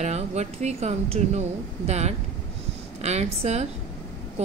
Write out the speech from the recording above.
What we come to know that ants are